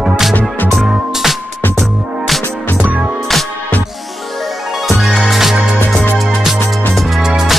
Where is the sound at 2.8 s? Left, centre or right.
Right.